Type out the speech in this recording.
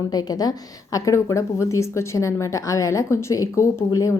ఉంటాయి కదా, అక్కడ కూడా పువ్వులు తీసుకొచ్చాను అనమాట. ఆ వేళ కొంచెం ఎక్కువ పువ్వులే.